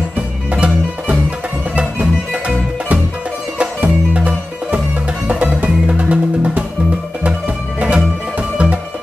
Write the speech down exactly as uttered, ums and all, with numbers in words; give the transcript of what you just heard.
(no speech)